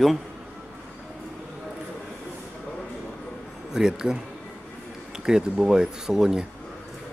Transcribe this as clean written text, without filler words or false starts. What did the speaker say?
Редко. Редко бывает в салоне.